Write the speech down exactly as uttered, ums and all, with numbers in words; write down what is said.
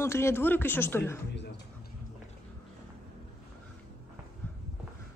Внутренний дворик еще, что ли?